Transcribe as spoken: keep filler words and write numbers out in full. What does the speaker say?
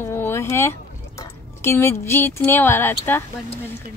वो है कि मैं जीतने वाला था।